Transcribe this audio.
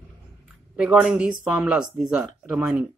Regarding these formulas, these are remaining.